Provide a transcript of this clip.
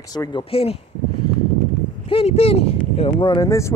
So we can go Penny, Penny, Penny. And I'm running this way.